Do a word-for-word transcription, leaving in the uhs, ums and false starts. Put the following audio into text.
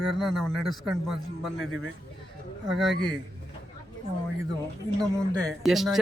ನಾವು ನಡೆಸ್ಕೊಂಡು ಬಂದು ಬಂದಿದ್ದೀವಿ. ಹಾಗಾಗಿ ಆ, ಇದು ಇನ್ನು ಮುಂದೆ. ಎಷ್ಟು?